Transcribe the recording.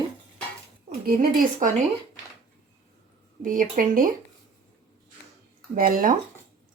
గిన్నె తీసుకొని బియ్యపిండి, బెల్లం,